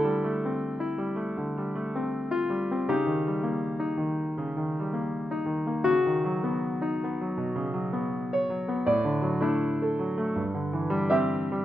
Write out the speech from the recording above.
(no speech)